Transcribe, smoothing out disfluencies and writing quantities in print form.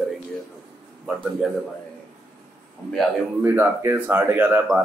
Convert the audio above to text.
करेंगे, बर्तन कैसे मांजेंगे। मम्मी आ गई, मम्मी रात के 11:30 12।